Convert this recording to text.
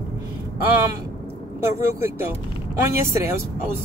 But real quick though, on yesterday I was